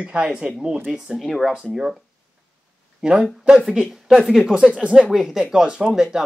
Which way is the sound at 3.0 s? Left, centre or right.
Centre.